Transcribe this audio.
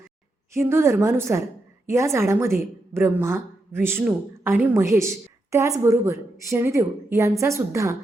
हिंदू धर्मानुसार या झाडामध्ये ब्रह्मा, विष्णू आणि महेश, त्याचबरोबर शनिदेव यांचा सुद्धा.